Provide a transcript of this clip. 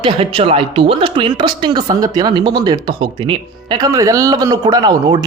ಹಚ್ಚಲಾಯಿತು? ಒಂದಷ್ಟು ಇಂಟ್ರೆಸ್ಟಿಂಗ್ ಸಂಗತಿಯನ್ನು ನಿಮ್ಮ ಮುಂದೆ ಇಡ್ತಾ ಹೋಗ್ತೀನಿ. ಯಾಕಂದ್ರೆ ಇದೆಲ್ಲವನ್ನು ಕೂಡ ನಾವು.